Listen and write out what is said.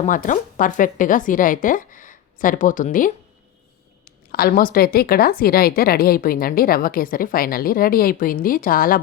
మాత్రం పర్ఫెక్ట్గా సీరా అయితే సరిపోతుంది. ఆల్మోస్ట్ అయితే ఇక్కడ సీరా అయితే రెడీ అయిపోయిందండి. రవ్వ కేసరి ఫైనల్లీ రెడీ అయిపోయింది. చాలా.